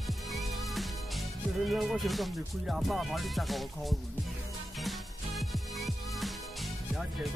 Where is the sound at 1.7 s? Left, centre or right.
Centre.